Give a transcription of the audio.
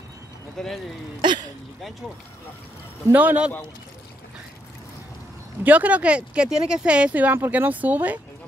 ¿No tenés el gancho? No, no. Yo creo que tiene que ser eso, Iván, porque no sube.